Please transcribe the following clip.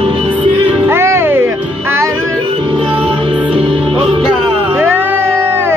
Hey, I will. Oh God. Hey.